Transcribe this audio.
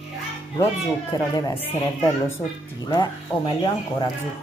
Lo zucchero deve essere bello sottile, o meglio ancora zucchero.